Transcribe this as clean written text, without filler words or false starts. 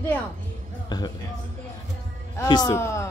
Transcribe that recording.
Down. Pea soup.